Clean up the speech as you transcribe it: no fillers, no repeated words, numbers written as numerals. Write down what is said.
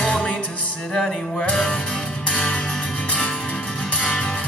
Told me to sit anywhere.